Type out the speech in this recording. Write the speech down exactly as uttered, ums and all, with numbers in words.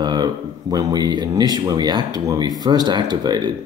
Uh, when we initially, when we act, when we first activated.